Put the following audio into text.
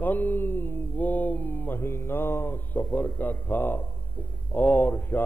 वो महीना सफ़र का था और।